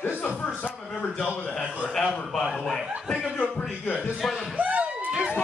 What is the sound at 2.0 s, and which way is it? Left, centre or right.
Speech, centre.